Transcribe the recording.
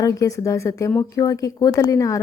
ಆರೋಗ್ಯ ಸುಧಾರಿಸುತ್ತೆ. ಮುಖ್ಯವಾಗಿ ಕೂದಲಿನ.